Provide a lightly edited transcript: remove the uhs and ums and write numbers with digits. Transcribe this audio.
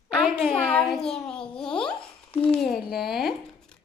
Akşam yemeği. Yiyelim.